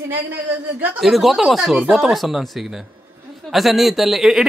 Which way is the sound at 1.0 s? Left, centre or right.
Centre.